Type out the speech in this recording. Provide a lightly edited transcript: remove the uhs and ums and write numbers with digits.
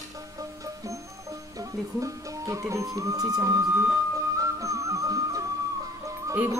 দেখুন, কেটে দেখিয়ে দিচ্ছি চামচ দিয়ে। এইভাবে।